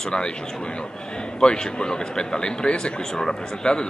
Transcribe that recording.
Di ciascuno di noi. Poi c'è quello che spetta alle imprese, qui sono rappresentate.